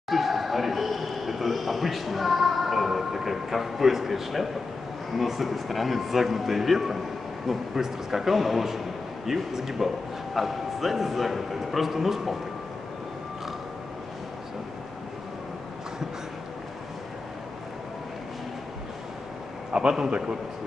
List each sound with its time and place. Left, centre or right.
0.1 s a man's voice: centre
19.7 s a sound: right
20.1 s a man's voice: right